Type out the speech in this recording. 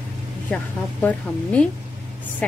यहाँ पर हमने।